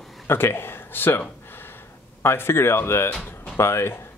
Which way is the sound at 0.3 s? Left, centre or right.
Left.